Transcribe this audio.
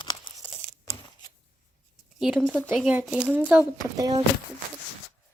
이름표 떼기 할 때 현서부터 떼야겠습니다.